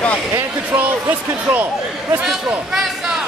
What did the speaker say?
Hand control, wrist control, wrist control.